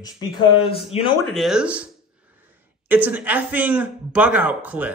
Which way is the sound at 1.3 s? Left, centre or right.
Centre.